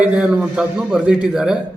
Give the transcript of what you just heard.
ಇದೆ ಅನ್ನುವಂಥದ್ದನ್ನು ಬರೆದಿಟ್ಟಿದ್ದಾರೆ.